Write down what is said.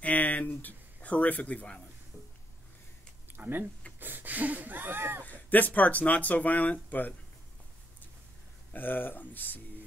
And horrifically violent. I'm in. This part's not so violent, but let me see.